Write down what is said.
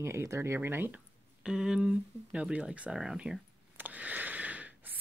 At 8:30 every night, and nobody likes that around here.